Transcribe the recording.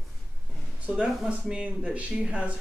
So that must mean that she has